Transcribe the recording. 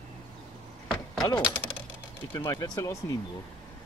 Hallo, ich bin Mike Wetzel aus Nienburg.